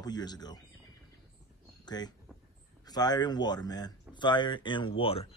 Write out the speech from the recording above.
Years ago. Okay? Fire and water, man. Fire and water.